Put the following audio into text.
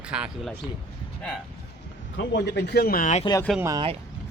คาคืออะไรพี่ ข้างบนจะเป็นเครื่องไม้เขาเรียกว่าเครื่องไม้